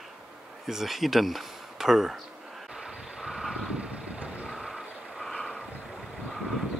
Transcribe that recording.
Is a hidden pearl.